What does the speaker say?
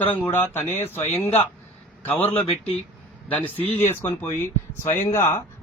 కూడా తనే స్వయంగా కవర్లో పెట్టి దాన్ని సీల్ చేసుకొని పోయి స్వయంగా.